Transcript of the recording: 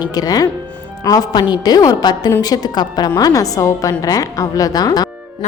பண்ணிக்கிறேன். ஆஃப் பண்ணிவிட்டு ஒரு 10 நிமிஷத்துக்கு அப்புறமா நான் சர்வ் பண்ணுறேன். அவ்வளோதான்.